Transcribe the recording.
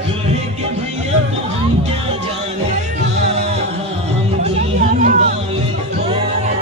दूल्हे के भैया तो हम क्या जाने, हम दुल्हन वाले।